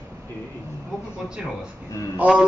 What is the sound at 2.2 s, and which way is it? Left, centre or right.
Speech, centre.